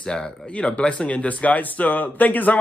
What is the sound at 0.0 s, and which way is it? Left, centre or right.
Speech, centre.